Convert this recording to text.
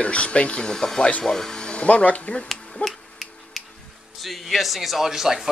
Her spanking with the fly swatter. Come on, Rocky, come here. Come on. So you guys think it's all just like